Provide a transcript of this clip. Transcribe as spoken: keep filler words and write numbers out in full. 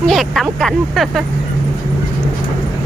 แยกตำกัน.